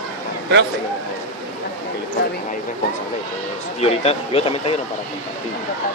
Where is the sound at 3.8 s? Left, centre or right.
Left.